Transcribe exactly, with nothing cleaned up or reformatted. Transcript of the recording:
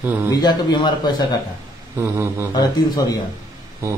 Visa का भी हमारा पैसा काटा, साढ़े तीन सौ रियाल।